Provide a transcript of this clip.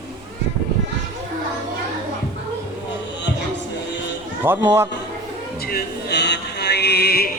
ถอดหมวก เชื้อไทย